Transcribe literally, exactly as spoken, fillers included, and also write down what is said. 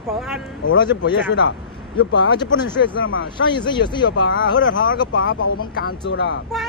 保安。哦，那就不要睡了，有保安就不能睡，知道吗？上一次也是有保安，后来他那个保安把我们赶走了。